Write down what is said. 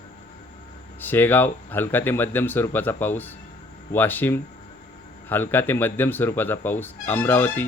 शेगाव हलका ते मध्यम स्वरूपाचा पाऊस. वाशिम हलका ते मध्यम स्वरूपाचा पाऊस. अमरावती.